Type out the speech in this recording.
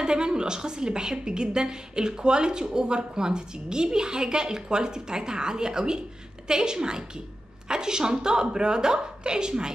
دايما من الأشخاص اللي بحب جدا ال quality over quantity. جيبي حاجة ال quality بتاعتها عالية قوي تعيش معاكي، هاتي شنطه برادا تعيش معاكي.